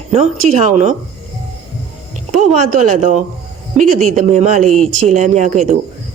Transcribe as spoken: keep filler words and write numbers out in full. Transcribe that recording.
နော်ကြည့်ထားအောင်နော်။ပေါ့ပါသွက်လက်သောမိဂတိသမင်မလေးခြေလမ်းများကဲ့သို့။